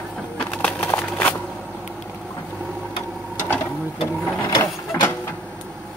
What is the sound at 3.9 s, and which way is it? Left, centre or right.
Speech, left.